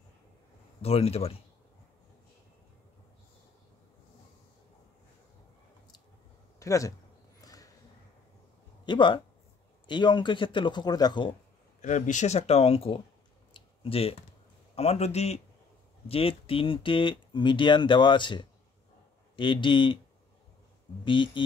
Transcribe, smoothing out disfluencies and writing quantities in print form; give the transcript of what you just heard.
ধরে নিতে পারি। ঠিক আছে, এবার এই অঙ্কের ক্ষেত্রে লক্ষ্য করে দেখো, এটা বিশেষ একটা অঙ্ক যে আমার যদি যে তিনটে মিডিয়ান দেওয়া আছে এডি, বিই।